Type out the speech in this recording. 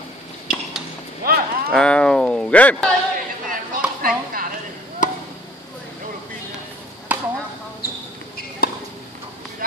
Out game.